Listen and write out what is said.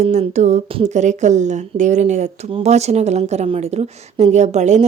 ಅಂತೂ ಕರೇಕಲ್ ದೇವರೇನೆ ತುಂಬ ಚೆನ್ನಾಗಿ ಅಲಂಕಾರ ಮಾಡಿದರು. ನನಗೆ ಆ ಬಳೆನ.